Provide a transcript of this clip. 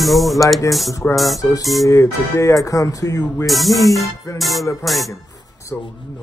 Like and subscribe. So shit, today I come to you with me finna do a little pranking. So, you know.